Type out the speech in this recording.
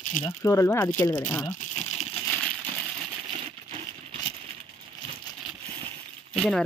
ಇದಾ? Floral one, ಅದು ಕೆಳಗಡೆ. ಹಾಂ, ಇದೇನು?